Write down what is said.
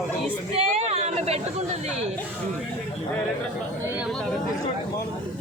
ఇస్తే ఆమె పెట్టుకుంటుంది.